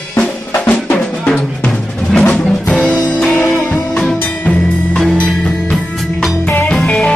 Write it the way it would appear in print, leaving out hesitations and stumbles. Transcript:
(no speech)